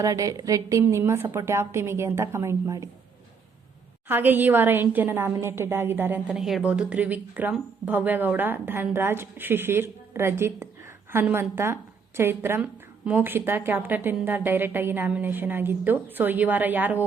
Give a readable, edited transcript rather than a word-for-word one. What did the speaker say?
Red team, ನಿಮ್ಮ support ಯಾವ ಟೀಮಿಗೆ ಅಂತ ಕಮೆಂಟ್ ಮಾಡಿ. ಹಾಗೆ ಈ ವಾರ 8 ಜನ ನಾಮಿನೇಟೆಡ್ ಆಗಿದ್ದಾರೆ ಅಂತಲೇ ಹೇಳ್ಬೋದು. ತ್ರಿವಿಕ್ರಮ್, ಭವ್ಯಗೌಡ, ಧನ್ರಾಜ್, ಶಿಶಿರ್, ರಜಿತ್, ಹನುಮಂತ, ಚೈತ್ರಮ್, ಮೋಕ್ಷಿತ ಕ್ಯಾಪ್ಟನ್ನಿಂದ ಡೈರೆಕ್ಟಾಗಿ ನಾಮಿನೇಷನ್ ಆಗಿದ್ದು. ಸೊ ಈ ವಾರ ಯಾರು